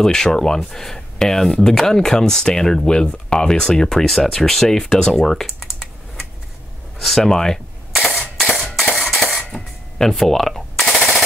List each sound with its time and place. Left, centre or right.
0.0 s speech: centre
5.6 s typing: centre
7.0 s speech: centre
8.4 s music: centre
9.1 s a sound: centre
9.5 s machine gun: centre